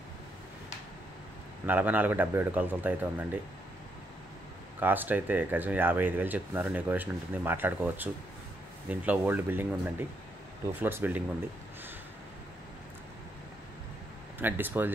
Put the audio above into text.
44 77 కొలతలతో అయితే ఉందండి. కాస్ట్ అయితే గజం 55,000 చెప్తున్నారు, నెగోషియేషన్ ఉంటుంది, మాట్లాడుకోవచ్చు. దీంట్లో ఓల్డ్ బిల్డింగ్ ఉందండి, 2 ఫ్లోర్స్ బిల్డింగ్ ఉంది. డిస్పోజల్.